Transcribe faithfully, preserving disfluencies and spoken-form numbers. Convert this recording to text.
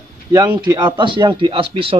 Yang di atas, yang di Aspiso.